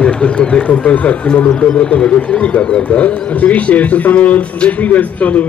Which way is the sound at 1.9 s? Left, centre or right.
Left.